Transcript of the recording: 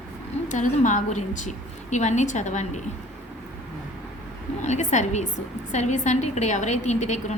తర్వాత మా గురించి, ఇవన్నీ చదవండి. అలాగే సర్వీస్ అంటే ఇక్కడ ఎవరైతే ఇంటి దగ్గర